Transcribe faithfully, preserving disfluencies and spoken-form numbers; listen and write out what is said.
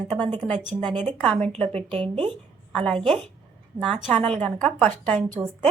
ఎంతమందికి నచ్చింది అనేది కామెంట్లో పెట్టేయండి. అలాగే నా ఛానల్ కనుక ఫస్ట్ టైం చూస్తే.